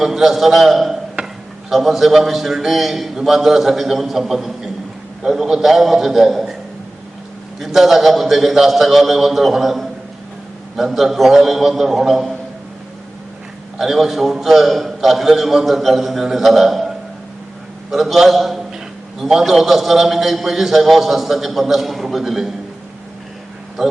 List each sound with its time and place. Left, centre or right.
0.0 s a man's voice: centre
1.2 s a sound: right
1.7 s a man's voice: centre
7.6 s a man's voice: centre
13.7 s a man's voice: centre
17.9 s a man's voice: centre